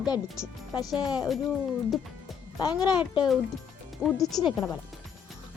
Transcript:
അടിച്ചു. പക്ഷേ ഒരു ഇത് ഭയങ്കരമായിട്ട് ഉദിച്ച് നിൽക്കണ പോലെ.